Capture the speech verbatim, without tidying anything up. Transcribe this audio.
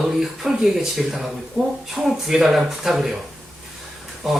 마을이 흡혈귀에게 지배를 당하고 있고 형을 구해달라는 부탁을 해요. 어,